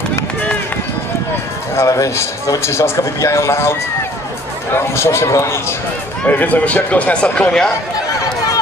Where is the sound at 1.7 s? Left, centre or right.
Left.